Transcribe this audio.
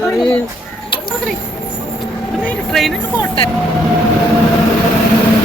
ട്രെയിനൊക്കെ പോട്ടെ.